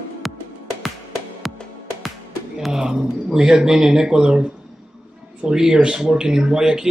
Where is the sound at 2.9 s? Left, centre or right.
Centre.